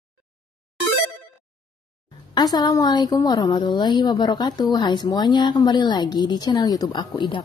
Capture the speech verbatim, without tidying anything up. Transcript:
Assalamualaikum warahmatullahi wabarakatuh. Hai semuanya, kembali lagi di channel YouTube aku, Ida.